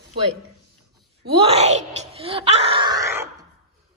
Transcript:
Wait. Wake up!